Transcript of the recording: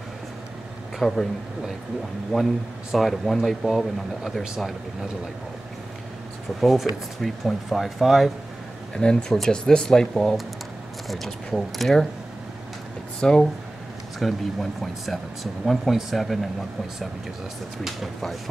Covering like on one side of one light bulb and on the other side of another light bulb. So for both it's 3.55, and then for just this light bulb, if I just probe there, like so, it's going to be 1.7. So the 1.7 and 1.7 gives us the 3.55.